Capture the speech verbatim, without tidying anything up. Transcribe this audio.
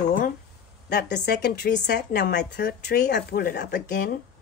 That the second tree set. Now my third tree, I pull it up again.